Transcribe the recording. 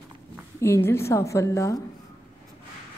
Angels of Allah.